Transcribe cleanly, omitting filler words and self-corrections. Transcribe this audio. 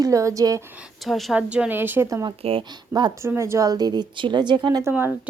যে 6-7 জন এসে তোমাকে বাথরুমে জল দিয়ে দিচ্ছিলো, যেখানে তোমার।